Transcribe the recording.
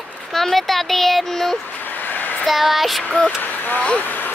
Máme tady jednu salašku.